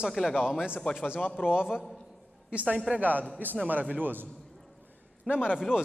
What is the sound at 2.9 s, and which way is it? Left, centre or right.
A man's voice, right.